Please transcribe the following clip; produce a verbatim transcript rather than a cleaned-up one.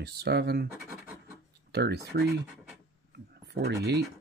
Seven, thirty-three, forty-eight.